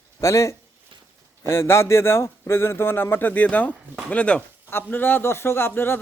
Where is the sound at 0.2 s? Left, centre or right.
Left; by 4.4 s centre.